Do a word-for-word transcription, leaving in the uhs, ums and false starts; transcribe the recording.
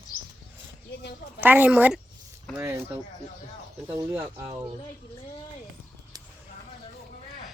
ตัดให้หมด ไม่มันต้อง มันต้องเลือกเอา เลยกินเลย